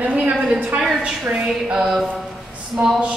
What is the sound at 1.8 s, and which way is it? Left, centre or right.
Speech, centre.